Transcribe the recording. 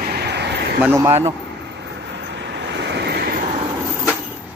Mano-mano.